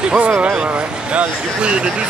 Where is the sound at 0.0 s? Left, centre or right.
Right.